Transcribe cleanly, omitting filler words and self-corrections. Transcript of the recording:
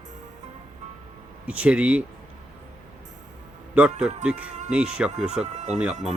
İçeriği dört dörtlük ne iş yapıyorsak onu yapmamız.